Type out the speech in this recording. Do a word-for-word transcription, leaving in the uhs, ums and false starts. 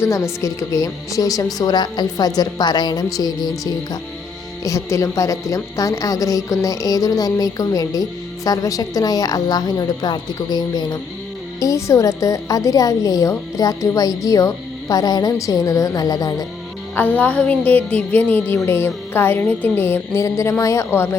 നമസ്കരിക്കുകയും ശേഷം സൂറ അൽ ഫജർ പാരായണം ചെയ്യുകയും ചെയ്യുക. ഇഹത്തിലും പരത്തിലും താൻ ആഗ്രഹിക്കുന്ന ഏതൊരു നന്മയ്ക്കും വേണ്ടി സർവശക്തനായ അള്ളാഹുവിനോട് പ്രാർത്ഥിക്കുകയും വേണം. ഈ സൂറത്ത് അതിരാവിലെയോ രാത്രി വൈകിയോ പാരായണം ചെയ്യുന്നത് നല്ലതാണ്. അള്ളാഹുവിന്റെ ദിവ്യനീതിയുടെയും കാരുണ്യത്തിന്റെയും നിരന്തരമായ ഓർമ്മ.